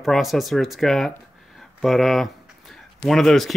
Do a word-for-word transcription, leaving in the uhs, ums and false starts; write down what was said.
Processor it's got. But uh, one of those key